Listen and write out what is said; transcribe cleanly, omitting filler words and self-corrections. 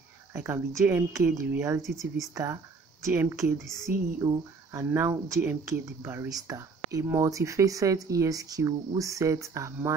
I can be JMK the reality TV star, JMK the CEO, and now JMK the barista. A multifaceted ESQ who sets her mind.